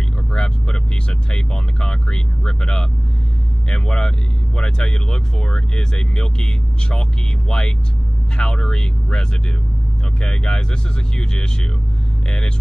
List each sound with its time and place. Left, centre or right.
0.3 s vehicle: left
1.3 s speech: left
10.2 s speech: centre